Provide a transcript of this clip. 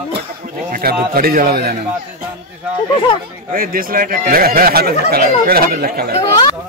একটা ধূপকাঠি জ্বালাবে জানো। ফের হাতে ধাক্কা লাগে, ফের হাতে ধাক্কা লাগে।